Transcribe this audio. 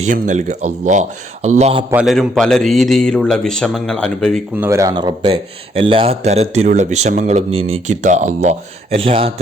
നൽകുക അല്ലാ. അള്ളാഹ്, പലരും പല രീതിയിലുള്ള വിഷമങ്ങൾ അനുഭവിക്കുന്നവരാണ് റബ്ബേ. എല്ലാ തരത്തിലുള്ള വിഷമങ്ങളും നീ നീക്കിത്ത അല്ലാ. എല്ലാ